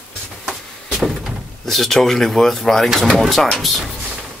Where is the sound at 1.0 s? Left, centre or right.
Centre.